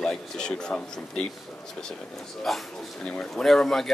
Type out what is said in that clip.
Like to shoot from deep specifically? Anywhere? Whenever my